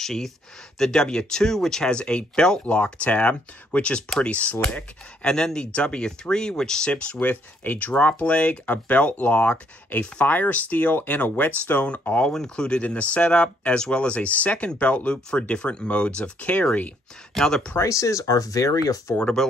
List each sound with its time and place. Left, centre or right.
0.0 s speech: centre
2.6 s speech: left
4.6 s speech: centre
7.2 s speech: left
12.3 s speech: centre; by 16.6 s left
17.3 s speech: centre
17.7 s speech: left